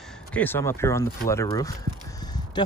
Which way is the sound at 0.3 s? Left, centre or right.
Centre.